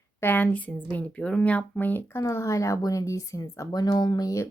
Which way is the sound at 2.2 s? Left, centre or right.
Left.